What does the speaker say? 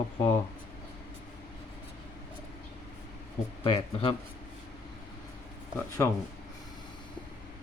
พ 68 นะครับ ก็ช่อง